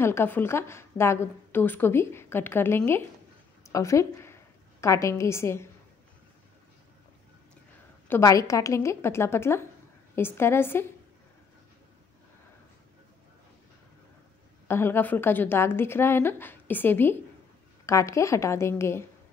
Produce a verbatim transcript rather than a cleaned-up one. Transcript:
हल्का फुल्का दाग, तो उसको भी कट कर लेंगे और फिर काटेंगे इसे। तो बारीक काट लेंगे पतला पतला इस तरह से। और हल्का फुल्का जो दाग दिख रहा है ना, इसे भी काट के हटा देंगे।